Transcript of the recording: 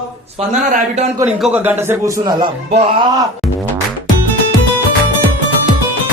స్పందన ర్యాపిడో అనుకోని ఇంకొక గంట సేపు కూర్చున్నా అబ్బా.